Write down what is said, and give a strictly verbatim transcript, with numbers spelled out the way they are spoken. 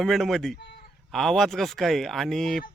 कमेंटमध्ये आवाज कसं काय आणि.